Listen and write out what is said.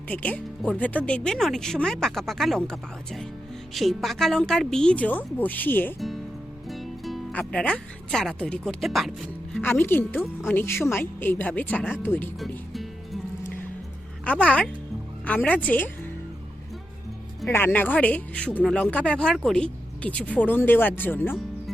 থেকে ওর ভেতর দেখবেন অনেক সময় পাকা পাকা লঙ্কা পাওয়া যায়। সেই পাকা লঙ্কার বীজও বসিয়ে আপনারা চারা তৈরি করতে পারবেন। আমি কিন্তু অনেক সময় এইভাবে চারা তৈরি করি। আবার আমরা যে রান্নাঘরে শুকনো লঙ্কা ব্যবহার করি কিছু ফোড়ন দেওয়ার জন্য,